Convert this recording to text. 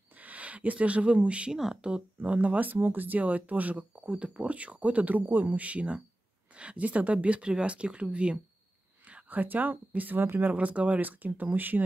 Если же вы мужчина, то на вас мог сделать тоже какую-то порчу какой-то другой мужчина. Здесь тогда без привязки к любви. Хотя, если вы, например, разговаривали с каким-то мужчиной,